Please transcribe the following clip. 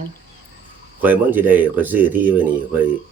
ข่อยมันสิได้ข่อยซื้อที่ไว้นี่ข่อย